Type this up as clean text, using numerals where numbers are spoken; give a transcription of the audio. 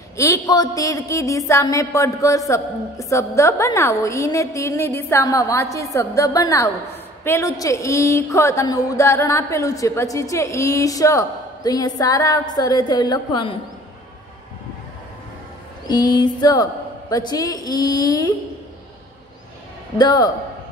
ઈ કો તીર કી દિશા મેં પઢકર શબ્દ બનાવો. ઈને તીરની દિશામાં વાંચી શબ્દ બનાવો. પેલું જ છે ઈ ખ, તમને ઉદાહરણ આપેલું છે. પછી છે ઈ શ, તો અહીંયા સારા અક્ષરે થઈ લખવાનું ઈ સ. પછી ઈ દ.